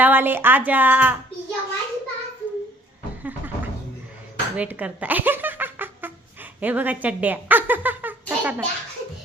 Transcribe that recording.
वाले आजा. वेट करताय. हे बघा चड्ड्या. खतरनाक.